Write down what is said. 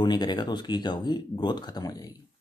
नहीं करेगा तो उसकी क्या होगी, ग्रोथ खत्म हो जाएगी।